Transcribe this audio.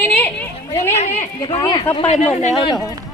นี่ตรงนี้นี่อย่าตรงนี้ เขาไปหมดแล้วเหรอ